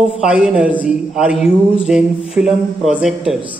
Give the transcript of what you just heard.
Of high energy are used in film projectors.